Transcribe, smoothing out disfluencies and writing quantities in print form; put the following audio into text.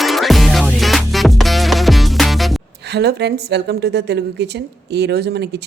Hello friends, welcome to the Telugu kitchen. ఈరోజు మన kitchen.